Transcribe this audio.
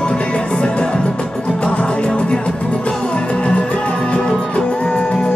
يا سلام، يا ودي.